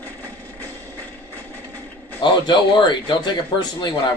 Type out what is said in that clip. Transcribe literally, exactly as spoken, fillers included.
Oh, don't worry. Don't take it personally when I